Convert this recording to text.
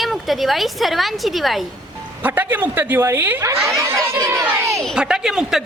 मुक्त दिवाळी, सर्वांची दिवाळी. फटाके मुक्त दिवाळी, फटाके मुक्त.